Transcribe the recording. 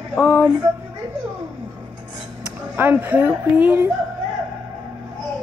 I'm Poopweed.